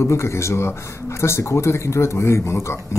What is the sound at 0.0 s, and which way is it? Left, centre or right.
Speech, left.